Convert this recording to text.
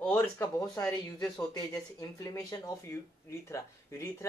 और इसका बहुत सारे यूजेस होते हैं, जैसे inflammation of urethra.